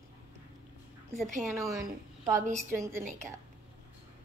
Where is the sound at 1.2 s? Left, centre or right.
Centre.